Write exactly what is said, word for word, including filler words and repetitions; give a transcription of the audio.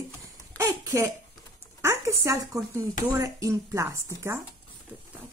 È che anche se ha il contenitore in plastica, aspettate.